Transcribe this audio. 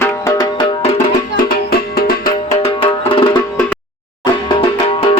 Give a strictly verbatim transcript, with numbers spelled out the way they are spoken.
(no speech)